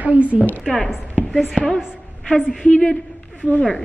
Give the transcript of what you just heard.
Crazy. Guys, this house has heated floors.